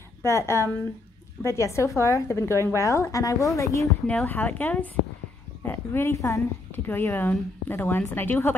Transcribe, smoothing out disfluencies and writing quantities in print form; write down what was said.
But yeah, so far they've been going well, and I will let you know how it goes. But really fun to grow your own little ones, and I do hope